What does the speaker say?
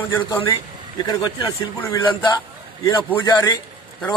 జరుగుతుంది. ఇక్కడికి వచ్చిన శిల్పులు వీళ్ళంతా, ఈయన పూజారి. తర్వాత.